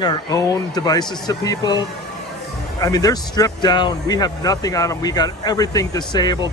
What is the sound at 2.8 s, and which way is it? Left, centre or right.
Speech, centre.